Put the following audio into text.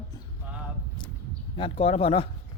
ครับ งานก่อนนะพ่อเนาะ